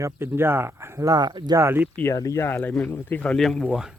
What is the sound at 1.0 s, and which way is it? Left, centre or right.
Speech, right.